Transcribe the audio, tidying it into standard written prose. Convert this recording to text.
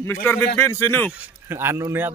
ᱢᱤᱥᱴᱟᱨ ᱵᱤᱯᱤᱱ ᱥᱤᱱᱩ᱾ ᱟᱨ ᱱᱩᱭᱟᱜ।